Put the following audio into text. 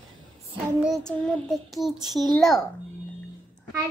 স্যান্ডউইচের মধ্যে কি ছিল?